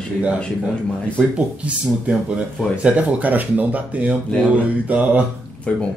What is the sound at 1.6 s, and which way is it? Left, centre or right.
Speech, centre.